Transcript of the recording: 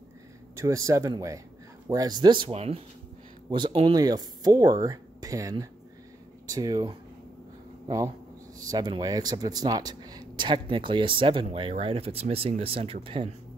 to a 7-way, whereas this one was only a 4-pin to, well, 7-way, except it's not technically a 7-way, right, if it's missing the center pin.